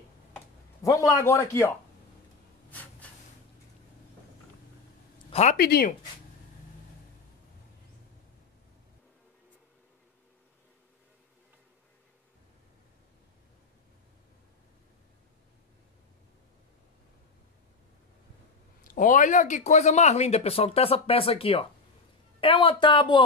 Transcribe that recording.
Vamos lá agora aqui, ó. Rapidinho. Olha que coisa mais linda, pessoal, que tá essa peça aqui, ó. É uma tábua.